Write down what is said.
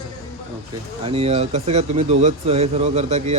Okay. आणि कसं काय तुम्ही दोघंच हे सर्व करता की?